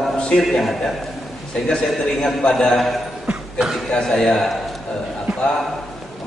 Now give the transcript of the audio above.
Mesir yang ada, sehingga saya teringat pada ketika saya